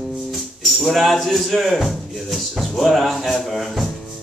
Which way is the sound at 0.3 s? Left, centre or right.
Centre.